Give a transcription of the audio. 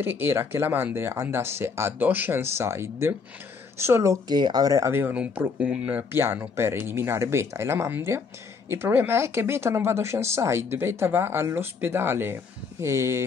Era che la Mandria andasse ad Oceanside, solo che avevano un piano per eliminare Beta e la Mandria. Il problema è che Beta non va ad Oceanside, Beta va all'ospedale e